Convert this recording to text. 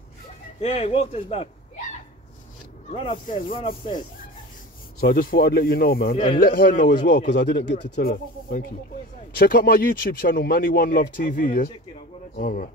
Yeah, Walter's back. Run upstairs, run upstairs. So I just thought I'd let you know, man, and let her know as well, because I didn't get to tell her. Thank you. Check out my YouTube channel, Manny One Love TV, yeah? All right.